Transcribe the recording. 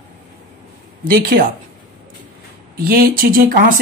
देखिए आप, ये चीजें कहां से।